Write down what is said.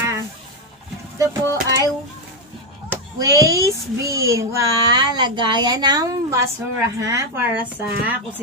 Ito po ay waste bin. Wow, lagayan ng basura ha, para sa